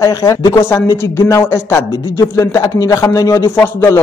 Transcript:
Ay xeer di ko sànni ci ginnaaw stade bi, di jëflante ak ñi nga xam ne ñoo di force de l'ordre.